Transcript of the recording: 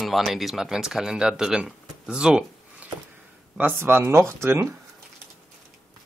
Waren in diesem Adventskalender drin. So, was war noch drin?